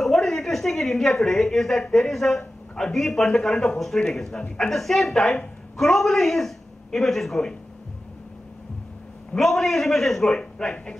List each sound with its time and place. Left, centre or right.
0.0 s a woman's voice: centre
9.4 s a man's voice: centre
10.6 s a man's voice: centre